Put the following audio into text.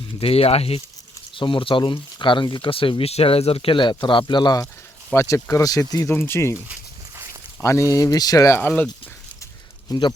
ध्येय आहे समोर चालून. कारण की कसं आहे, 20 शेळ्या जर केल्या तर आपल्याला 5 एकर शेती तुमची आणि 20 शेळ्या अलग तुमच्या.